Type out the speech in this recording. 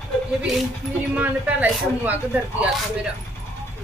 ये भी मेरी माँ ने पहला ही मुआ के धर दिया था मेरा।